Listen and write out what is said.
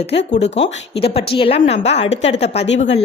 கொடுக்கும். இதை பற்றியெல்லாம் நம்ம அடுத்தடுத்த பதிவுகளில்.